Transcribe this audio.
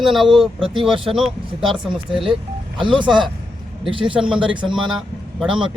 ನಾವು ಪ್ರತಿ ವರ್ಷವೂ ಸಿದ್ಧಾರ್ಥ ಸಂಸ್ಥೆಯಲ್ಲಿ ಅಲ್ಲೂ ಸಹ ಡಿಸ್ಟಿಂಕ್ಷನ್ ಬಂದವರಿಗೆ ಸನ್ಮಾನ, ಬಡ ಮಕ್ಕಳಿಗೆ.